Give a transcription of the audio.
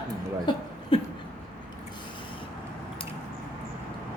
อร่อย